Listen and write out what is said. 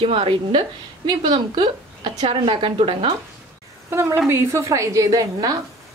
മാറിയിട്ടുണ്ട്. ഇനിയിപ്പോൾ നമുക്ക് അച്ചാറുണ്ടാക്കാൻ തുടങ്ങാം. അപ്പോൾ നമ്മൾ ബീഫ് ഫ്രൈ ചെയ്ത എണ്ണ